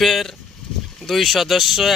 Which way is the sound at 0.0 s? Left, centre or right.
Centre.